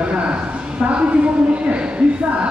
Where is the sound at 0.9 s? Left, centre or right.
Right.